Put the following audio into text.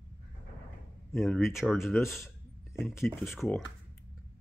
And recharge this and keep this cool.